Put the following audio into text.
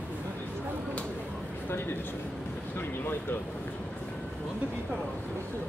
2人ででしょ。1人2万いくらとかでしょ。あんだけいたら、そう。